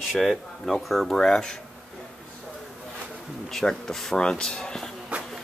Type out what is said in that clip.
Shape, no curb rash. Check the front.